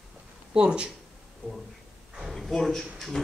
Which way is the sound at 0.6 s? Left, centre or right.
Centre.